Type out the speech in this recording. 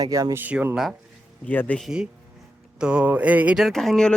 নাকি আমি শিওর না, গিয়া দেখি। তো এটার কাহিনী হলো।